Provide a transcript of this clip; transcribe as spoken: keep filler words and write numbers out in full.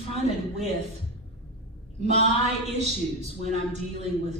Confronted with my issues when I'm dealing with